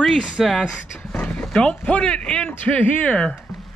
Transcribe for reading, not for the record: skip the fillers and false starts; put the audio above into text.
Recessed. Don't put it into here.